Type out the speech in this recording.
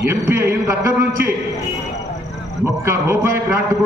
MP అయిన దగ్గర నుంచి ఒక్క రూపాయి గ్రాంట్.